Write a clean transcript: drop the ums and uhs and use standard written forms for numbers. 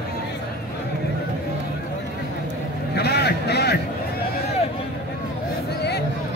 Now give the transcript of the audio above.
شاباش شاباش.